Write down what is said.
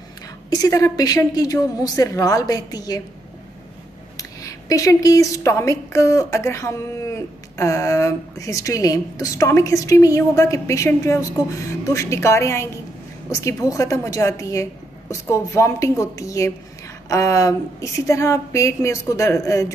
इसी तरह पेशेंट की जो मुंह से राल बहती है, पेशेंट की स्टोमिक अगर हम हिस्ट्री लें तो स्टोमिक हिस्ट्री में ये होगा कि पेशेंट जो है उसको दोष डिकारें आएंगी, उसकी भूख ख़त्म हो जाती है, उसको वॉमिटिंग होती है, इसी तरह पेट में उसको।